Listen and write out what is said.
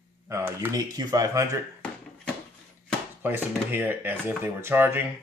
Yuneec Q500. Place them in here as if they were charging.